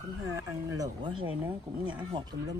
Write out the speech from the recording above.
Cũng ăn lửa rồi nó cũng nhả hột tùm lum.